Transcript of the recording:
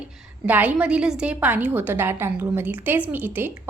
डाळीमधीलच जे पाणी होतं डाळ तांदूळमधील तेच मी इथे.